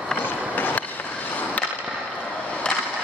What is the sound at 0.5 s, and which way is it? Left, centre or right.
Skateboard, left.